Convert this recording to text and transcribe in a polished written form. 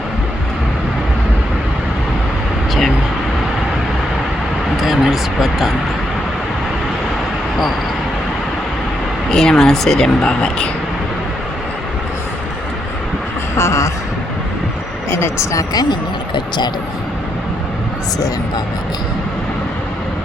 చూడండి, ఇంకా మెరిసిపోతుంది. ఓ, ఈయన మన సూర్యం బాబాయ్. నేను వచ్చినాక ఇక్కడికి వచ్చాడు సూర్యం బాబాయ్.